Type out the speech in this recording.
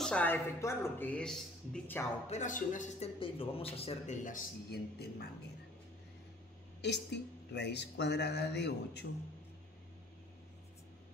A efectuar lo que es dicha operación asistente y lo vamos a hacer de la siguiente manera. Este raíz cuadrada de 8.